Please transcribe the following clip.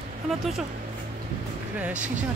하나 또 줘. 그래, 싱싱한.